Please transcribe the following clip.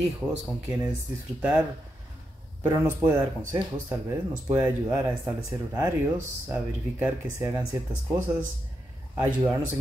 Hijos con quienes disfrutar, pero nos puede dar consejos, tal vez, nos puede ayudar a establecer horarios, a verificar que se hagan ciertas cosas, a ayudarnos en